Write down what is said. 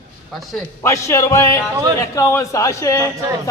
500. 500 रुपये, 51, 600.